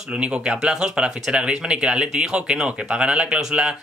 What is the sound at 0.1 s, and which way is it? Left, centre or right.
A man's voice, right.